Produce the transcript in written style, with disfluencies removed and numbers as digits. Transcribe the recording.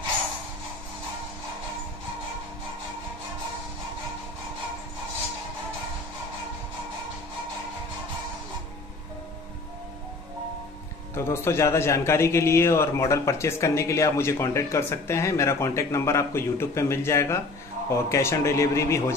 तो दोस्तों ज़्यादा जानकारी के लिए और मॉडल परचेस करने के लिए आप मुझे कांटेक्ट कर सकते हैं। मेरा कांटेक्ट नंबर आपको यूट्यूब पे मिल जाएगा और cash on delivery भी हो।